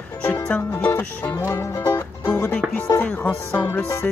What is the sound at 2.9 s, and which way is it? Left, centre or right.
Speech, left.